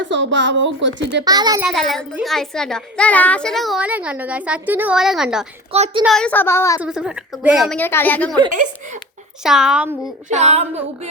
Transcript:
സ്വഭാവവും കൊച്ചിന്റെ അതല്ല, അതല്ല ഗൈസ്, കണ്ടോ? ഇതാണ് ആശയുടെ കോലം കണ്ടോ ഗൈസ്? അച്ചുവിന്റെ കോലം കണ്ടോ? കൊച്ചിന്റെ ഒരു സ്വഭാവം നമ്മിങ്ങനെ കളിയാക്കാൻ കൊടുക്കും. ഷാമ്പു. ഷാമ്പു.